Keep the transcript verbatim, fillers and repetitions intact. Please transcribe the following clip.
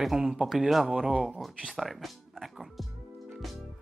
Con un po' più di lavoro ci starebbe, ecco.